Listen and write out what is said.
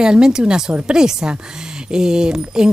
Realmente una sorpresa. En